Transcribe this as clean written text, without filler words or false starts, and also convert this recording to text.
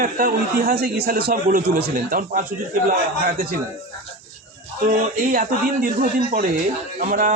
একটা ঐতিহাসিক ইসালে সব গড়ে তুলেছিলেন, তখন 5 হুজুর কেবলা হায়াতে ছিলেন। তো এই এতদিন দীর্ঘদিন পরে আমরা